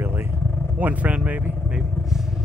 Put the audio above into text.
Really. One friend, maybe.